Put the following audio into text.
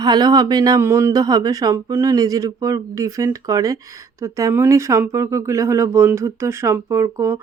ভালো হবে না মন্দ হবে সম্পূর্ণ নিজের উপর ডিপেন্ড করে। তো তেমনই সম্পর্কগুলো হলো বন্ধুত্ব সম্পর্ক।